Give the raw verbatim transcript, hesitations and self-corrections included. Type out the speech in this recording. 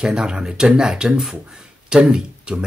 天堂上的真爱、真福、真理就没。